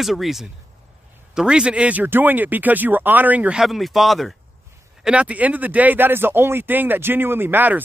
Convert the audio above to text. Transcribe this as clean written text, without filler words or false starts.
Is a reason. The reason is you're doing it because you are honoring your Heavenly Father. And at the end of the day, that is the only thing that genuinely matters.